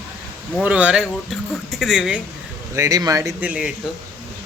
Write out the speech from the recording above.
3:30ಗೆ ಊಟಕ್ಕೆ ಕೂತಿದ್ದೀವಿ. ರೆಡಿ ಮಾಡಿದ್ದೆ ಲೇಟು.